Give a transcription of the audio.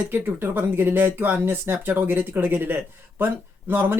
की ट्विटरपर्यंत गेलेले आहेत किंवा अन्य स्नॅपचॅट वगैरे तिकडे गेलेले आहेत. पण नॉर्मली.